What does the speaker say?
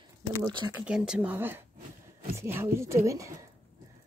Then we'll check again tomorrow, see how he's doing.